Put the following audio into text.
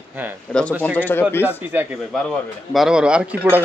হ্যাঁ, এটা হচ্ছে 50 টাকা পিস। পিস একে ভাই 12 12 এটা। 12 12। আর কি প্রোডাক্ট?